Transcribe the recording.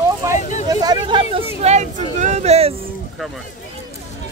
Oh my goodness, I don't have the strength to do this. Come on.